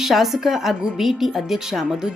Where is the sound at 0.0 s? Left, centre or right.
Centre.